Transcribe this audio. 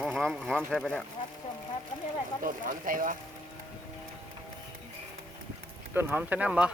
หอมหอมใส่ไปแล้ว ต้นหอมใส่บ่ ต้นหอมใส่น้ำบ่